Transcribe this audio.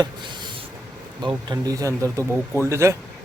બહુ ઠંડી છે અંદર તો, બહુ કોલ્ડ છે.